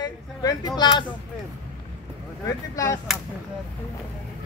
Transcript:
20 plus. 20 plus.